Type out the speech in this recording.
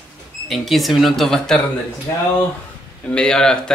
En 15 minutos va a estar renderizado. En media hora va a estar.